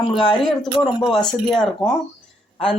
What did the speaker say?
நம்மளுக்கு அரியறதுக்கும் ரொம்ப வசதியாக இருக்கும்.